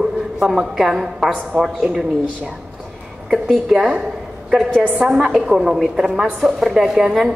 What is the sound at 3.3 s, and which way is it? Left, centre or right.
Speech, centre.